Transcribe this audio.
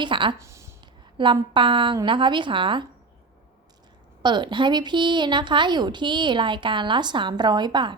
พี่ขา ลำปางนะคะพี่ขา เปิดให้พี่ๆนะคะอยู่ที่รายการละ 300 บาท